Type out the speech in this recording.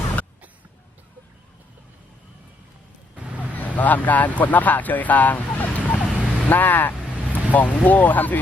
เราทำการกดหน้าผากเชยคาง หน้า ของผู้ทำ